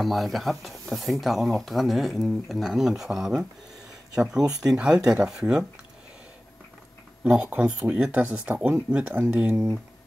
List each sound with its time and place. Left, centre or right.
0.0 s speech: centre
7.2 s speech: centre